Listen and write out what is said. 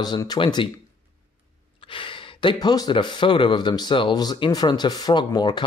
2020. They posted a photo of themselves in front of Frogmore